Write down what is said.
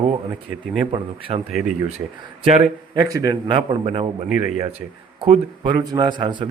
અને ખેતીને પણ નુકસાન થઈ રહ્યું છે, જ્યારે એક્સિડન્ટના પણ બનાવો બની રહ્યા છે. ખુદ ભરૂચના સાંસદ.